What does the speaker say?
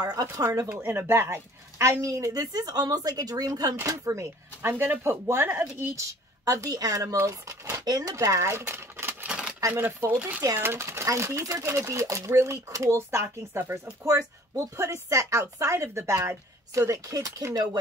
A carnival in a bag. I mean, this is almost like a dream come true for me. I'm going to put one of each of the animals in the bag. I'm going to fold it down, and these are going to be really cool stocking stuffers. Of course, we'll put a set outside of the bag so that kids can know what